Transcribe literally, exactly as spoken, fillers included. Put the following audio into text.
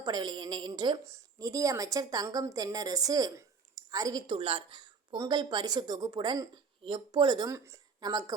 படவில்லை என்று நிதியமைச்சர் தங்கம் தென்னரசு அறிவித்துள்ளார். பொங்கல் பரிசு தொகுப்புடன் எப்பொழுதும் நமக்கு.